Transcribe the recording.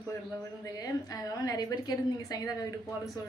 போயிருந்தோம் விருந்துக்கு. அதனால நிறைய பேர் கேட்டிருந்தீங்க சங்கீதா அக்கா வீட்டுக்கு போகலன்னு சொல்லிட்டு.